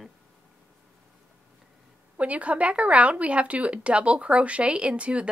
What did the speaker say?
When you come back around, we have to double crochet into the